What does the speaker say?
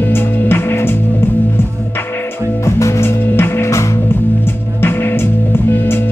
(no speech)